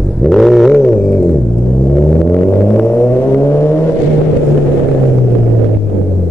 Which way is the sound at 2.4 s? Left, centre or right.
Left.